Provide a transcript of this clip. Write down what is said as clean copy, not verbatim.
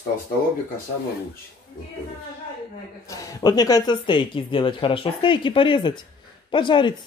Толстолобика самый лучший выходит. Вот мне кажется, стейки сделать хорошо. Стейки порезать, пожарить.